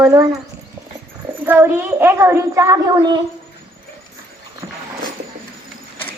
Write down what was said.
बोलवा ना. गौरी, ए गौरी, चहा घेऊन ये.